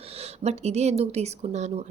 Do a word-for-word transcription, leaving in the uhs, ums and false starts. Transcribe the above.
But ఇది ఎందుకు తీసుకున్నాను?